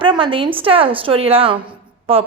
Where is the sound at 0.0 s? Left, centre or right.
Right.